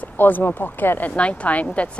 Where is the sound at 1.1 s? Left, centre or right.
Left.